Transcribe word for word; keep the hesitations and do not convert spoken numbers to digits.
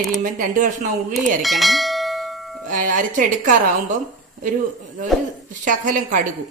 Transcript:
കഴിയുമ്പം രണ്ട് കഷ്ണം ഉള്ളി അരയ്ക്കണം. അരച്ചെടുക്കാറാവുമ്പം ഒരു ഒരു ശകലം കടുകും.